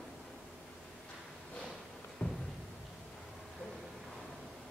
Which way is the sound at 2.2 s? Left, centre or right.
Centre.